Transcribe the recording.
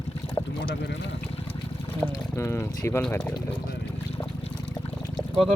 একটু মোটা করে না। ছিপন ভারী। কত?